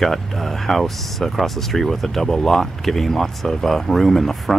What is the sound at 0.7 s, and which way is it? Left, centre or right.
Speech, centre.